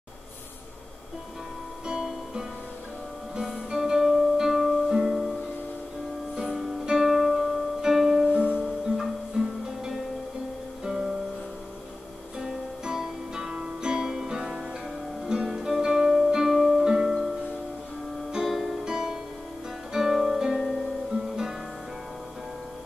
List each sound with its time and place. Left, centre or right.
3.3 s music: centre
6.5 s music: centre
8.3 s music: right
10.8 s music: centre
12.4 s music: centre
15.2 s guitar: centre
16.3 s music: centre
18.3 s music: centre